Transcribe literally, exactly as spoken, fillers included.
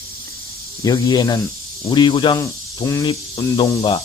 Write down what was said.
여기에는 우리 고장 독립운동가.